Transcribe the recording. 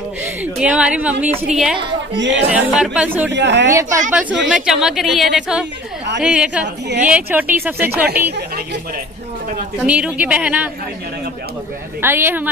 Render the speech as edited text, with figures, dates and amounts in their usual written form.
ये हमारी मम्मी श्री है, पर्पल सूट, ये पर्पल सूट में चमक रही है। देखो ये देखो, ये छोटी, सबसे छोटी नीरू की बहना। और ये हमारी।